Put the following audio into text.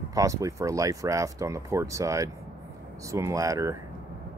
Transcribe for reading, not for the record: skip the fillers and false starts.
Possibly for a life raft on the port side, swim ladder.